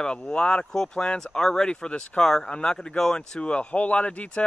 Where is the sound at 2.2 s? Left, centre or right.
Centre.